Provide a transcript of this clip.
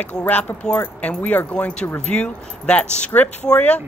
Michael Rapaport, and we are going to review that script for you.